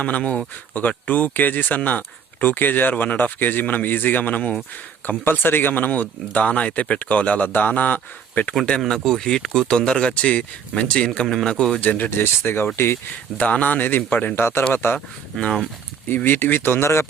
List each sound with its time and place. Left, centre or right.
0.8 s speech: left
5.0 s speech: left
8.9 s speech: centre
11.8 s speech: left
13.4 s speech: left
14.9 s speech: centre
16.0 s speech: left